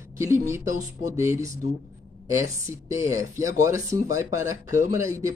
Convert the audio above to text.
Que limita os poderes do STF. E agora sim vai para a Câmara e depois.